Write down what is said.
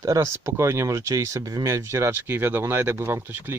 Teraz spokojnie możecie iść sobie wymieniać wycieraczki, wiadomo, nawet jakby wam ktoś kliknął.